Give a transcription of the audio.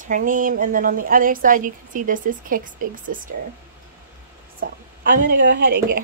Her name, and then on the other side you can see this is Kick's big sister. So I'm going to go ahead and get